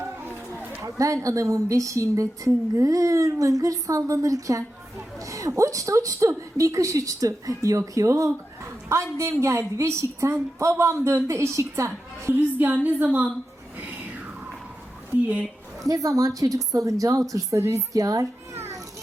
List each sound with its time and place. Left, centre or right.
0.8 s a woman's voice: right
12.4 s a woman's voice: right
13.7 s music: right
15.1 s a woman's voice: right
15.9 s a woman's voice: right